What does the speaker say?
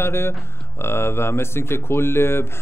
و مثل اینکه کل.